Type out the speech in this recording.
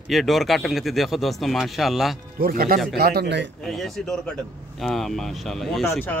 ये door carton कहते देखो दोस्तों माशाअल्लाह। डोर कॉटन नहीं, AC door curtain. हाँ माशाअल्लाह। मोटा अच्छा।